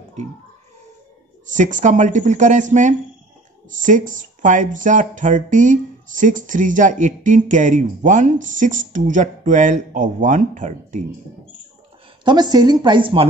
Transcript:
6 का मल्टीपल करें इसमें, 6 5 जा 30, 6 3 जा 18, कैरी 1, 6 2 जा 12 और 1 13। तो हमें सेलिंग प्राइस मालूम।